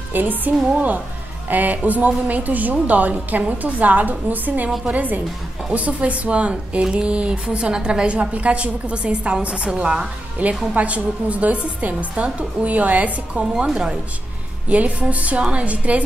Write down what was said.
Ele simula os movimentos de um dolly, que é muito usado no cinema, por exemplo. O Surface One, ele funciona através de um aplicativo que você instala no seu celular. Ele é compatível com os dois sistemas, tanto o iOS como o Android. E ele funciona de 3